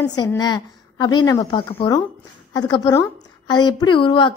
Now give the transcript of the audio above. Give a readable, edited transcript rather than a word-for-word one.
என்ன அப்படின்னு நம்ம பார்க்க போகிறோம். அதுக்கப்புறம் அதை எப்படி உருவாக்க.